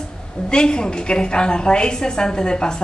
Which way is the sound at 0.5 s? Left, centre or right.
Left.